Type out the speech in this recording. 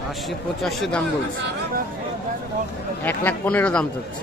80-85 দাম বলছে, 1 লাখ 15 দাম চাচ্ছে।